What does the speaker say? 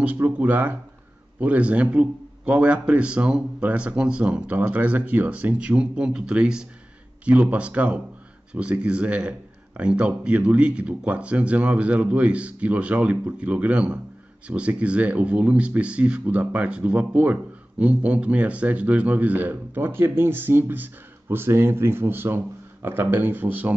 Vamos procurar, por exemplo, qual é a pressão para essa condição. Então ela traz aqui, ó, 101,3 kPa. Se você quiser a entalpia do líquido, 419,02 kJ por quilograma. Se você quiser o volume específico da parte do vapor, 1,67290. Então aqui é bem simples, você entra em função, a tabela em função.